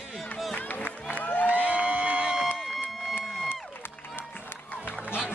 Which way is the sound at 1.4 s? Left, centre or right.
Right.